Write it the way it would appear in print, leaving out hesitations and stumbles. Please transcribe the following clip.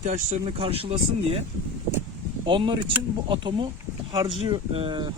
İhtiyaçlarını karşılasın diye onlar için bu atomu harcıyor.